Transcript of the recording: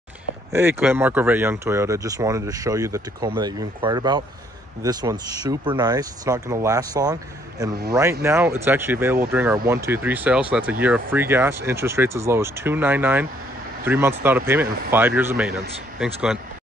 Hey Clint, Mark over at Young Toyota. Just wanted to show you the Tacoma that you inquired about. This one's super nice. It's not going to last long. And right now it's actually available during our 1-2-3 sale. So that's a year of free gas, interest rates as low as 2.99, 3 months without a payment, and 5 years of maintenance. Thanks, Clint.